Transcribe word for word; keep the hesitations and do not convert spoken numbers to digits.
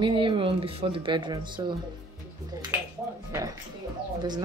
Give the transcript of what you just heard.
Mini room before the bedroom. So yeah, there's